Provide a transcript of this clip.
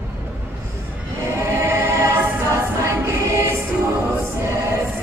Erst was mein Gestus.